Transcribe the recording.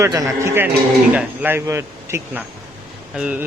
এটা না, ঠিকায় নিব, ঠিকায় লাইভ ঠিক না।